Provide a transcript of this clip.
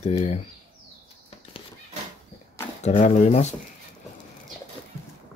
Cargarlo y demás.